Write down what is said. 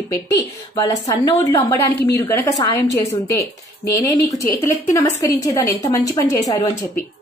పెట్టి వాళ్ళ సన్నోడ్లు అమ్మడానికి మీరు గనక సాయం చేసుంటే నేనే మీకు చేతులెత్తి నమస్కరించేదాన్ని, ఎంత మంచి పని చేశారు అని చెప్పి.